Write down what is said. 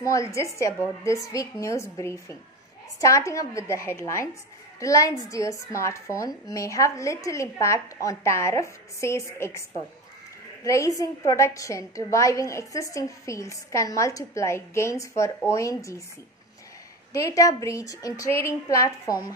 Small gist about this week's news briefing. Starting up with the headlines, Reliance Jio smartphone may have little impact on tariff, says expert. Raising production, reviving existing fields can multiply gains for ONGC. Data breach in trading platform